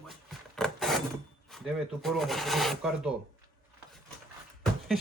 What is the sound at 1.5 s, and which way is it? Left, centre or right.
Speech, centre.